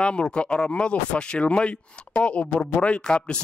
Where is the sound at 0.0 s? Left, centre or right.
Centre.